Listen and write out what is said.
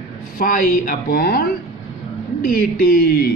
phi upon dt.